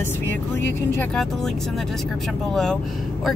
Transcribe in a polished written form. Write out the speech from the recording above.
This vehicle, you can check out the links in the description below or